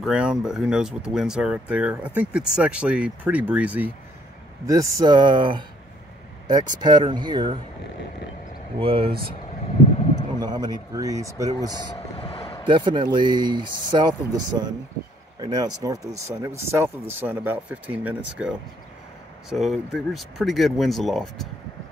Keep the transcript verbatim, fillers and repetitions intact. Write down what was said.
Ground, but who knows what the winds are up there. I think it's actually pretty breezy. This uh, X pattern here was, I don't know how many degrees, but it was definitely south of the sun. Right now it's north of the sun. It was south of the sun about fifteen minutes ago. So there's pretty good winds aloft.